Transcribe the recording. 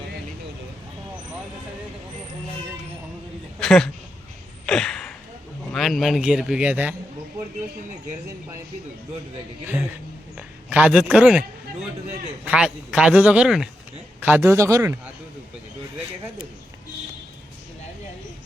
માન માન ઘેર પી ગયા હતા. બપોર દિવસ મેં ઘેર જઈને પાણી પીધું 1:30 વાગે. કેટલા? ખાધું જ ખરું ને? 1:30 વાગે. ખાધું તો ખરું ને? ખાધું તો ખરું ને? ખાધું હતું, પછી 1:30 વાગે ખાધું હતું.